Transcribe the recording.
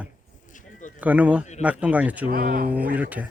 그 너머 낙동강이 쭉 이렇게.